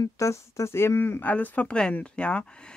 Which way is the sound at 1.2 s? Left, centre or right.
Left.